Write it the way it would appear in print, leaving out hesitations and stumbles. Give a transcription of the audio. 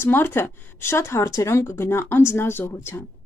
Մարդը շատ հարցերում կգնա անձնազոհության։